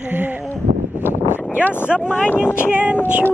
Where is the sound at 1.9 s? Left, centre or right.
Centre.